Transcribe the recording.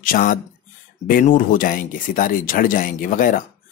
चांद बेनूर हो जाएंगे, सितारे झड़ जाएंगे वगैरह।